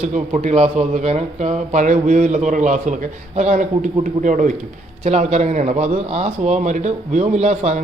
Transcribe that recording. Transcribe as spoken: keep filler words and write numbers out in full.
പൊട്ടിയ ഗ്ലാസ്സോ അതൊക്കെ അങ്ങനെ പഴയ ഉപയോഗമില്ലാത്ത കുറേ ഗ്ലാസ്സുകളൊക്കെ അതൊക്കെ അങ്ങനെ കൂട്ടി കൂട്ടി കൂട്ടി അവിടെ വയ്ക്കും. ചില ആൾക്കാർ അങ്ങനെയാണ്. അപ്പോൾ അത് ആ സ്വഭാവം മാറ്റിയിട്ട് ഉപയോഗമില്ലാത്ത സാധനങ്ങൾ.